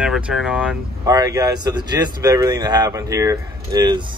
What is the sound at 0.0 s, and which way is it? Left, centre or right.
Speech, centre.